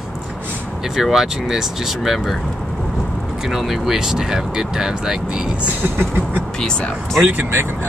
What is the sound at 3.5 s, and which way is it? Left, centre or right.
Speech, centre.